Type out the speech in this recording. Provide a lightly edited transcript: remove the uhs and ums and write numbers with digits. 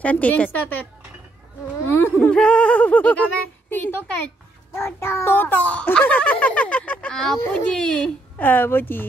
Saan tita? James Tatet. Bravo. Kami, Tito Kurt. Toto. Toto. Puji. Ah, Puji.